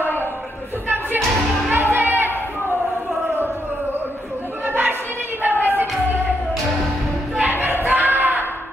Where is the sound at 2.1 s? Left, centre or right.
Right.